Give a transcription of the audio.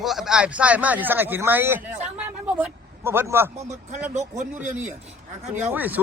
ไอ้ไส้มาสิสั่งให้กินไหม สั่งมามันบ่เบิด บ่เบิดบ่ บ่หมดคันละดกคนอยู่เดียวนี้หาข้าวเดียว อุ้ย